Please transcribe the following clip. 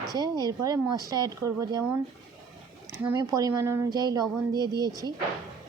এরপরে মশলা অ্যাড করব, যেমন আমি পরিমাণ অনুযায়ী লবণ দিয়ে দিয়েছি।